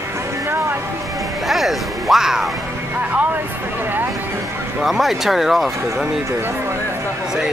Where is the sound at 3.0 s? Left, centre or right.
Right.